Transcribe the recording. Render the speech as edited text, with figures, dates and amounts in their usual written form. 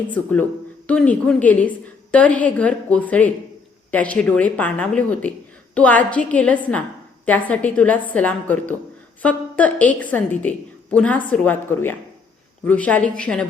चुकलो. तू निघून गेलीस तर हे घर कोसळेल. त्याचे डोळे पाणावले होते. तू आज जे केलंस ना, त्यासाठी तुला सलाम करतो. फक्त एक संधी दे, पुन्हा सुरुवात करूया. वृषाली क्षण.